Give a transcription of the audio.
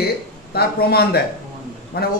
তার প্রমাণ দেয়, মানে।